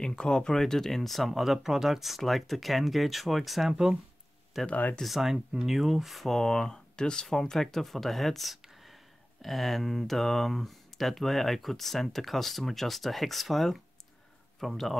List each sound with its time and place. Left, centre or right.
0.0 s speech: centre
4.6 s speech: left
5.0 s speech: centre